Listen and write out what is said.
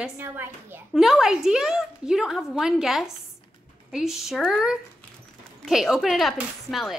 No idea. No idea? You don't have one guess? Are you sure? Okay, open it up and smell it.